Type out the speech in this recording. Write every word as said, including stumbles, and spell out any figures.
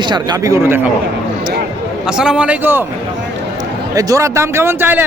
আর গাবি গরু দেখাবো। আসসালামু আলাইকুম। এই জোড়ার দাম কেমন চাইলে?